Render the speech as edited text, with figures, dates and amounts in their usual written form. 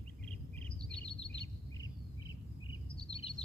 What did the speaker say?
(no speech)